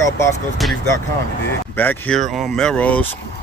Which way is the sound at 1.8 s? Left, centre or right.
Centre.